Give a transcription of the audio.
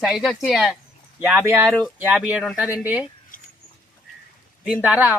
Size వచ్చి 56, 57 ఉంటుందండి. దీని ధర